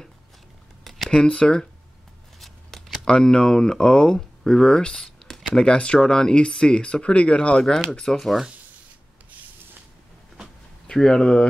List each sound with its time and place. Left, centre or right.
0.8 s a sound: centre
1.1 s speech: centre
2.4 s scissors: centre
3.1 s speech: centre
5.7 s speech: left
7.9 s speech: centre
10.9 s speech: centre